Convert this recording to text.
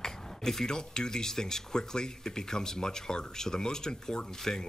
If you don't do these things quickly, it becomes much harder. So the most important thing.